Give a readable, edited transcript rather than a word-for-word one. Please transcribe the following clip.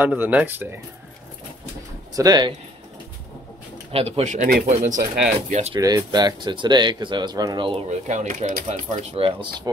On to the next day. Today, I had to push any appointments I had yesterday back to today because I was running all over the county trying to find parts for Alice's.